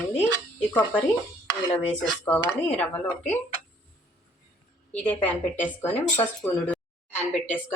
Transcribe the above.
ఈ కొబ్బరి ఇందులో వేసేసుకోవాలి రవ్వలోకి. ఇదే ప్యాన్ పెట్టేసుకొని ఒక స్పూనుడు ప్యాన్ పెట్టేసుకొని.